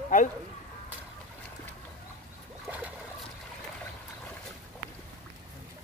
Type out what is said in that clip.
Ừ.